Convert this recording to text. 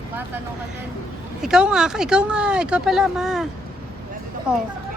Matanong ka din. Ikaw nga, ikaw pala, ma. Oh.